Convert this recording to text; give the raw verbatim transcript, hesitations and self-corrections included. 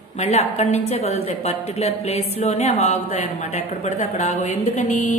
మళ్ళీ అక్కడి నుంచే కదులుతాయి, పర్టికులర్ ప్లేస్లోనే అవి ఆగుతాయి అనమాట. ఎక్కడ పడితే అక్కడ ఆగవు. ఎందుకని?